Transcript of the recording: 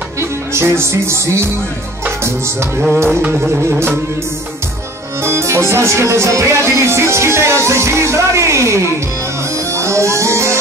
Че си всичко за мен. От Сашката за приятели всичките да са живи здрави!